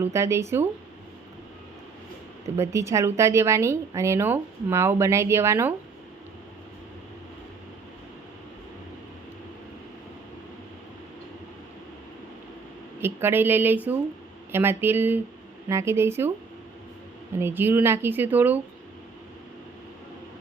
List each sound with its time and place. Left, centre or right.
0.0 s a woman's voice: centre
2.6 s a woman's voice: centre
13.0 s a woman's voice: centre
17.3 s a woman's voice: centre